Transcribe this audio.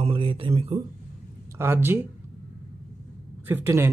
మామూలుగా అయితే మీకు RG 59.